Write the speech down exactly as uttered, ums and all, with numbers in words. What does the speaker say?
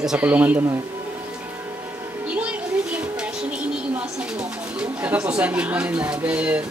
Sa kulungan doon eh. You know, I'm under the impression na iniiwasan mo ko yung Katapusan gid man ni na kay.